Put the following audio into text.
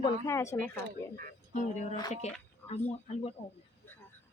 บนแคร่ใช่ไหมคะ เออเดี๋ยวเราจะแกะเอามวดเอาลวดออก ค่ะ